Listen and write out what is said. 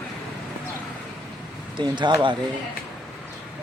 တင်ထားပါတယ်။